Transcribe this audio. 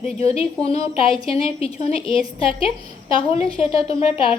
যদি কোনো টাই চেনের পিছনে এস থাকে, তাহলে সেটা তোমরা।